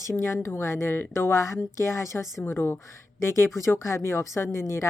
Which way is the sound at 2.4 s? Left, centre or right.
Left.